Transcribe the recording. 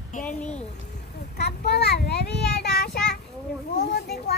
Beni. Kappa vevi adaša.